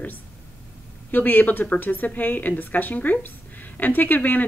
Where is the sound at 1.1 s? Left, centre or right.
Left.